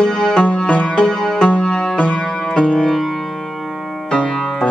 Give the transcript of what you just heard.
(no speech)